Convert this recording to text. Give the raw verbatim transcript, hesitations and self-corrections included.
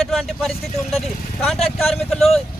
పరిస్థితి ఉండదు. కాంట్రాక్ట్ కార్మికులు.